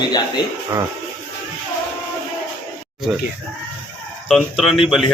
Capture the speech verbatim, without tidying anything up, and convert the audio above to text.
જાતે. હા. તંત્રની બલિહારી.